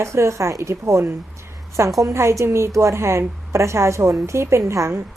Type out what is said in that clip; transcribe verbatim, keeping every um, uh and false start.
เครือข่ายอิทธิพล สังคมไทยจึงมีตัวแทนประชาชนที่เป็นทั้ง